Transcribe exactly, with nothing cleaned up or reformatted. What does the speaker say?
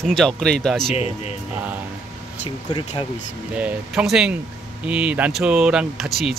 종자 업그레이드 하시고. 네, 네, 네. 아, 지금 그렇게 하고 있습니다. 네. 평생 이 난초랑 같이.